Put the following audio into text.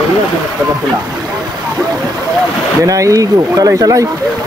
Di naiigo. Salay, salay.